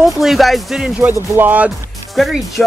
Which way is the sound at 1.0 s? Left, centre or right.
Right.